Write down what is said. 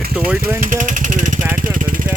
Toy ട്രെയിനിന്റെ track ഉണ്ട്. ഇതിന്റെ.